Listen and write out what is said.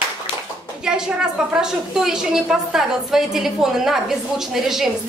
Я еще раз попрошу, кто еще не поставил свои телефоны на беззвучный режим,